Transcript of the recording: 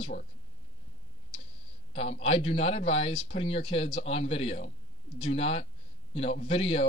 Work. I do not advise putting your kids on video. Do not, video.